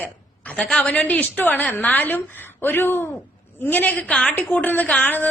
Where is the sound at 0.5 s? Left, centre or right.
Centre.